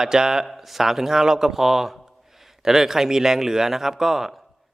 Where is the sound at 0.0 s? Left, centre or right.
Centre.